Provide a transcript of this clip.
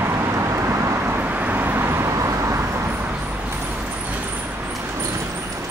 (no speech)